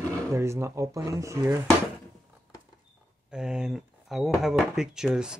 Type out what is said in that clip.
There is no opening here, and I will have a pictures.